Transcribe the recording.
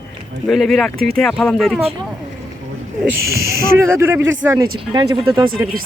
Böyle bir aktivite yapalım dedik. Şurada durabilirsin anneciğim. Bence burada dans edebilirsin.